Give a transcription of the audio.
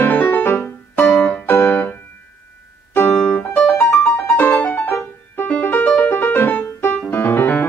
(no speech)